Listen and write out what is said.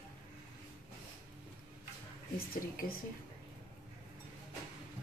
इस तरीके से।